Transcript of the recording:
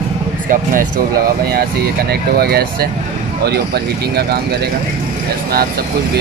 इसका अपना स्टोव लगा हुआ है, यहाँ से ये कनेक्ट होगा गैस से और ये ऊपर हीटिंग का काम करेगा। इसमें आप सब कुछ।